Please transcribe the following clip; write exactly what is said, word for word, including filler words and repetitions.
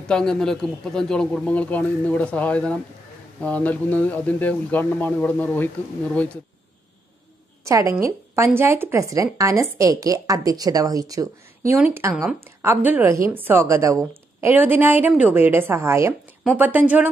താങ് എന്ന നിലക്ക് മുപ്പത്തഞ്ചോളം കുടുംബങ്ങൾക്കാണ് ഇന്നിവിടെ സഹായധനം നൽകുന്നത്. അതിന്റെ ഉദ്ഘാടനമാണ് ഇവിടെ നിർവഹിക്ക് നിർവഹിച്ചത്. ചടങ്ങിൽ panchayat president Anas A K അധ്യക്ഷത വഹിച്ചു. യൂണിറ്റ് അംഗം അബ്ദുൾ റഹീം സ്വാഗതവും എഴുപതിനായിരം രൂപയുടെ സഹായം മുപ്പത്തഞ്ചോളം.